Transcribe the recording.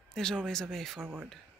There's always a way forward.